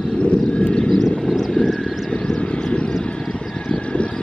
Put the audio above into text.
(no speech)